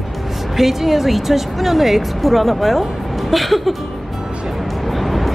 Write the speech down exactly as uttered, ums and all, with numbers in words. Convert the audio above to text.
베이징에서 이천십구 년에 엑스포를 하나 봐요?